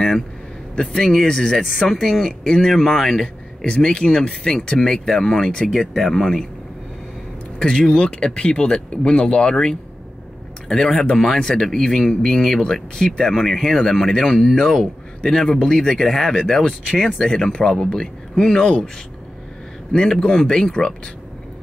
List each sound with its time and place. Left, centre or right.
0.7 s speech: centre
1.6 s speech: centre
2.0 s speech: centre
3.6 s speech: centre
7.5 s speech: centre
19.9 s speech: centre